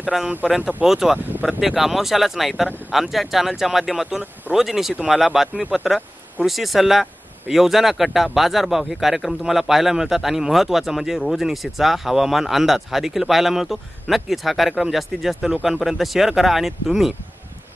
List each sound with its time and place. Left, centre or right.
0.1 s speech: centre
1.1 s speech: right
1.6 s speech: centre